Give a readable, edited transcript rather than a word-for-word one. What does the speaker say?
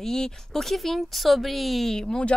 E o que vim sobre mão de